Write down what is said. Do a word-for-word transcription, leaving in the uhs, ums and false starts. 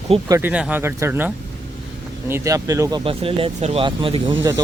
खूप कठीण आहे हा गड चढणं. आणि इथे आपले लोक बसलेले आहेत सर्व, आतमध्ये घेऊन जातो.